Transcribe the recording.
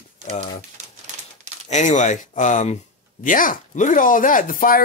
Anyway, yeah, look at all of that. The fire.